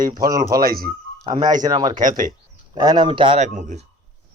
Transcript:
এই ফসল ফলাইছি, আমি আইছেন আমার খেতে, এখন আমি টাহার এক মুখের।